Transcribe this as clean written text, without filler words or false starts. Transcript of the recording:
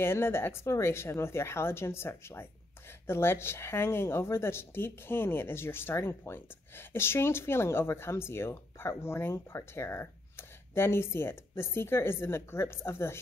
Begin the exploration with your halogen searchlight. The ledge hanging over the deep canyon is your starting point. A strange feeling overcomes you, part warning, part terror. Then you see it. The seeker is in the grips of the